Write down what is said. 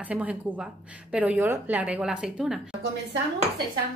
Hacemos en Cuba, pero yo le agrego la aceituna. Comenzamos echando.